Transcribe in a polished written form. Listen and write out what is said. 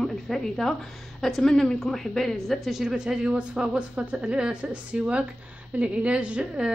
الفائدة. أتمنى منكم أحبائي الأعزاء تجربة هذه الوصفة، وصفة السواك لعلاج.